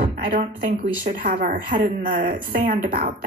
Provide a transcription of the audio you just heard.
I don't think we should have our head in the sand about